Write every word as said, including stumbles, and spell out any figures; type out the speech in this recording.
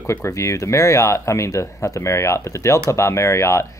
Quick review. The Marriott, I mean, the not the Marriott, but the Delta by Marriott.